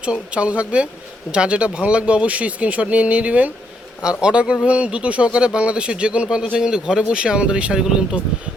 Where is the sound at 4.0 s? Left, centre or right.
Right.